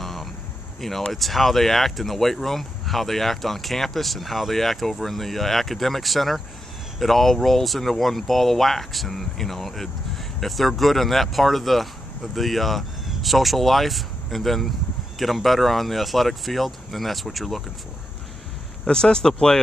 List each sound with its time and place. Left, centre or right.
0.0 s a sound: centre
0.7 s speech: centre
18.9 s speech: left